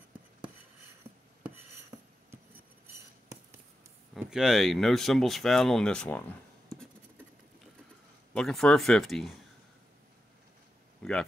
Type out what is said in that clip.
Okay, no symbols found on this one. Looking for a 50. We got